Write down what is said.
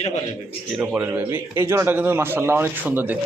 Zero পরের baby. এই জোড়াটা কিন্তু মাশাআল্লাহ অনেক সুন্দর দেখতে।